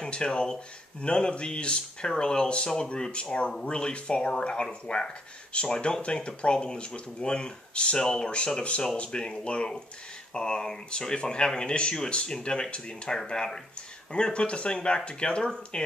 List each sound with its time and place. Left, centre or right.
0.0 s speech: left